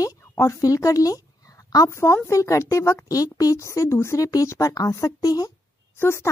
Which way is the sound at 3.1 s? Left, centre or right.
Left.